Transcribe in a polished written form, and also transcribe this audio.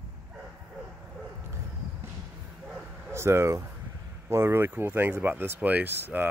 So one of the really cool things about this place,